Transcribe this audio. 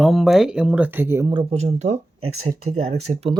লম্বায় এমুরা থেকে এমুরা পর্যন্ত, এক সাইড থেকে আরেক সাইড পর্যন্ত।